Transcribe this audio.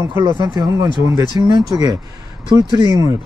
컬러 선택한 건 좋은데 측면 쪽에 풀 트림을